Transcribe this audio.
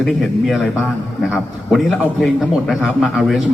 ได้เห็นมีอะไรบ้างนะครับ วันนี้เราเอาเพลงทั้งหมดนะครับมา arrange.